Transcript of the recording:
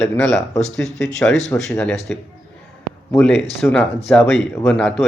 लग्नाला 35 ते 40 वर्षे झाले असतील. मुले, सुना, जावई व नातू.